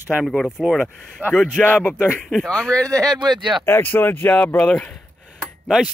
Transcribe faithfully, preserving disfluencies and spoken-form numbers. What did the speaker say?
It's time to go to Florida. Good job up there. I'm ready to head with you. Excellent job, brother. Nice.